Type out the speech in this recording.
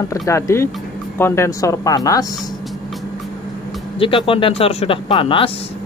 Terjadi kondensor panas. Jika kondensor sudah panas,